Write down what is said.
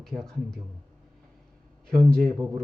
계약하는 경우 현재 법으로.